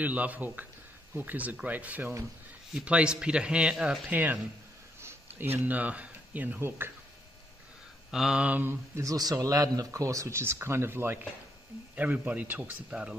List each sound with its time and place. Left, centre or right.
0.0 s a man's voice: centre
8.1 s a man's voice: centre
8.9 s speech: right
11.9 s a man's voice: centre